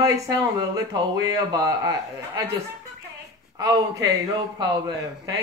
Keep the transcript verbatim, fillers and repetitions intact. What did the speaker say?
Might sound a little weird, but I, I just... That's okay. Okay, no problem. Thank.